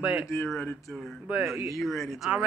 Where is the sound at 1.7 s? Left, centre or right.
Centre.